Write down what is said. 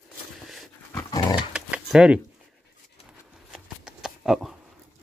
Teddy. Oh.